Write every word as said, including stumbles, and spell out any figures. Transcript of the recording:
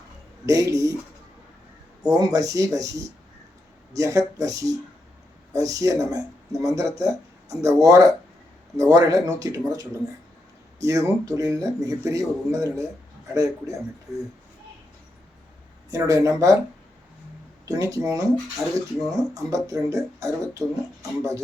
Daily ஓம் வசி வசி ஜெகத் வசி வசிய நம இந்த மந்திரத்தை அந்த ஓரை அந்த ஓரையில் நூற்றி எட்டு முறை சொல்லுங்கள். இதுவும் தொழிலில் மிகப்பெரிய ஒரு உன்னத நிலையை அடையக்கூடிய அமைப்பு. என்னுடைய நம்பர் தொண்ணூற்றி மூணு அறுபத்தி மூணு ஐம்பத்தி ரெண்டு அறுபத்தொன்று ஐம்பது.